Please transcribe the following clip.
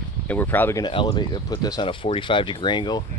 And we're probably going to elevate and put this on a 45-degree angle.